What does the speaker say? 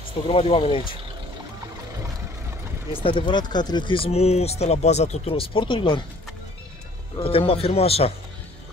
Sunt o grămadă de oameni aici. Este adevărat că atletismul stă la baza tuturor sporturilor? Putem afirma așa.